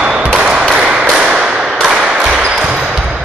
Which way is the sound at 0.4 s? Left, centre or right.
Centre.